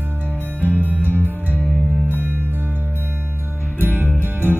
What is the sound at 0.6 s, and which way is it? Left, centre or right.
Music, right.